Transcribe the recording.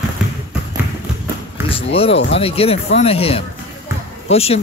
He's little, honey. Get in front of him. Push him.